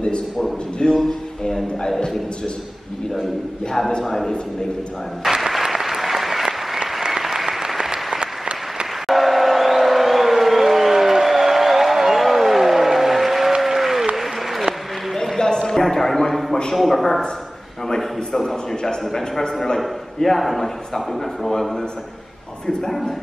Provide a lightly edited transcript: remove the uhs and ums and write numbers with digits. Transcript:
They support what you do, and I think it's just, you know, you have the time if you make the time. Thank you guys so much. Yeah, Gary, my shoulder hurts. And I'm like, you still touching your chest in the bench press? And they're like, yeah. And I'm like, stop doing that for a while. And then it's like, oh, it feels better now.